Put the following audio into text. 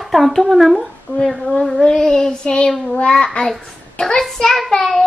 Tantôt, mon amour? Oui, c'est moi.